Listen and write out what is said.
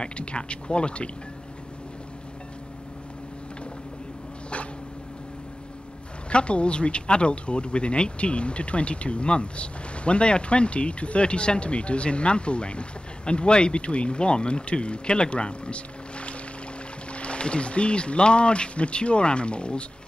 Catch quality. Cuttles reach adulthood within 18 to 22 months, when they are 20 to 30 centimeters in mantle length and weigh between 1 and 2 kilograms. It is these large, mature animals